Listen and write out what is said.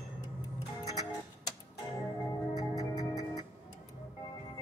(no speech)